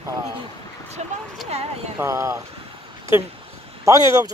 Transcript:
아, 이게 천방지야. 아, 그럼 방해가.